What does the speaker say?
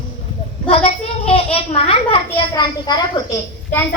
भगतसिंग हे एक महान भारतीय क्रांतिकारक होते. त्यांचा.